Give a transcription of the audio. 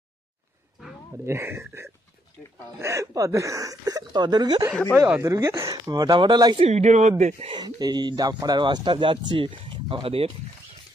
আরে অতরুকে ওই অতরুকে মোটা মোটা লাগছে ভিডিওর মধ্যে। এই ডাবপাড়ার বাসটা যাচ্ছি আমাদের।